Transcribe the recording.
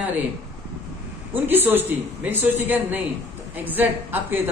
रही। उनकी सोच थी, मेरी सोच थी क्या? नहीं। तो एग्जैक्ट आपके।